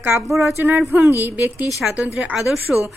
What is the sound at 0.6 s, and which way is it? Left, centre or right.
Speech, right.